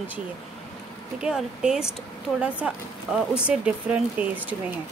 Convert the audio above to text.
है, ठीक है। और टेस्ट थोड़ा सा उससे डिफरेंट टेस्ट में है।